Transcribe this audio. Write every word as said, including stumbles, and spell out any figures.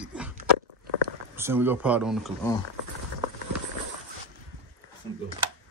So we go powder on the uh. Go.